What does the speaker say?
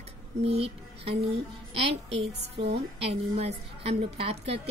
Meat, honey and eggs from animals. हम लोग प्राप्त करते।